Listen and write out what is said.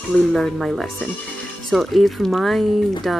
Learned my lesson. So if my